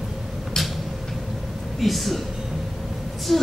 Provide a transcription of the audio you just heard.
第四，自。